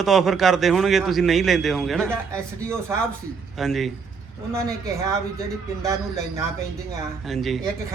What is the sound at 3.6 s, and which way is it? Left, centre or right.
Speech, centre.